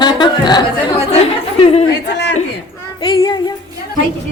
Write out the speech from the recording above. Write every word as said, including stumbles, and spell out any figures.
वजन वजन. ए, चला आधी. ए, या या.